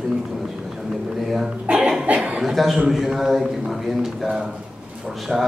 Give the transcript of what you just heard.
Una situación de pelea que no está solucionada y que más bien está forzada.